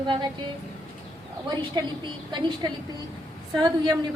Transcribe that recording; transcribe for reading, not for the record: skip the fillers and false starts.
विभागाचे वरिष्ठ लिपिक, कनिष्ठ लिपिक, सहदुय्यम.